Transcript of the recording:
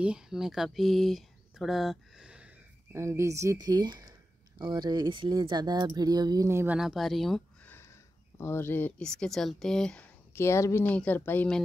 मैं काफ़ी थोड़ा बिजी थी और इसलिए ज़्यादा वीडियो भी नहीं बना पा रही हूँ और इसके चलते केयर भी नहीं कर पाई मैंने।